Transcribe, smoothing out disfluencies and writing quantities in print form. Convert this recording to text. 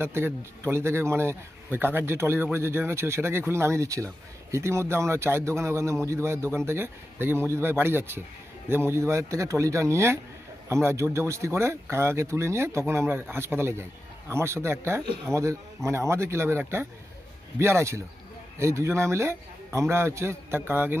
থেকে ট্রলি থেকে মানে ওই কাকার যে ট্রলির ওপরে যে জেনারেটর ছিল সেটাকে খুলে নামিয়ে দিচ্ছিলাম। ইতিমধ্যে আমরা চায়ের দোকানে ওখান থেকে মজিদ ভাইয়ের দোকান থেকে দেখি মজিদ ভাই বাড়ি যাচ্ছে, যে মজিদ ভাইয়ের থেকে ট্রলিটা নিয়ে আমরা জোর জবরদস্তি করে কাকাকে তুলে নিয়ে তখন আমরা হাসপাতালে যাই। আমার সাথে একটা আমাদের ক্লাবের একটা বিয়ারা ছিল, এই দুজনা মিলে আমরা হচ্ছে তার কাকাকে।